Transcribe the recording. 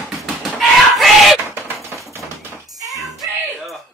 LP! LP! Yeah.